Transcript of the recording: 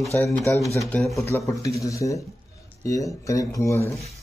शायद निकाल भी सकते हैं, पतला पट्टी जैसे ये कनेक्ट हुआ है।